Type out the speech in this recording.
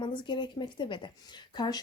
Gerekmekte ve de karşı